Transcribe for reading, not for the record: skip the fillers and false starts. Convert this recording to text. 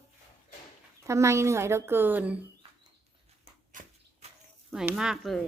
ทำไมเหนื่อยเหลือเกิน เหนื่อยมากเลย